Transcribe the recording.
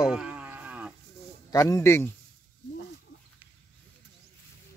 Kanding.